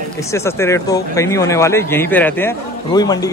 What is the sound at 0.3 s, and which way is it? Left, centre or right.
A man's voice, centre.